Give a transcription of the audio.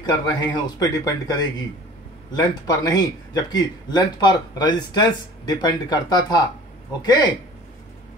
कर रहे हैं उस पर डिपेंड करेगी, लेंथ पर नहीं, जबकि लेंथ पर रेजिस्टेंस डिपेंड करता था। ओके।